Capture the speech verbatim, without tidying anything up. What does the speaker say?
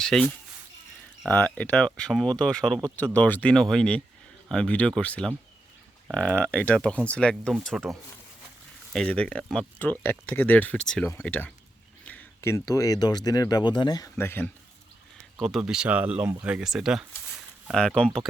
সেই এটা সম্ভবত সর্বোচ্চ দশ দিনও হয়নি আমি ভিডিও করছিলাম। এটা তখন ছিল একদম ছোট, এই যে মাত্র এক থেকে দেড় ফিট ছিল এটা, কিন্তু এই দশ দিনের ব্যবধানে দেখেন কত বিশাল লম্বা হয়ে গেছে। এটা কমপক্ষে।